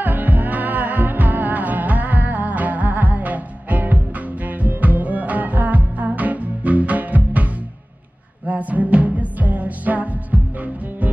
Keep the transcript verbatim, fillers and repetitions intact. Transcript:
Was für eine Gesellschaft.